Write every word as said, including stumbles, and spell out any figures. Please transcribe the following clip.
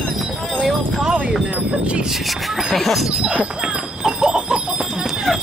Well, they all follow you now. Jesus Christ.